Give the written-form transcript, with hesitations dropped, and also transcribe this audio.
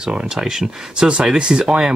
Orientation. So as I say, this is I Am.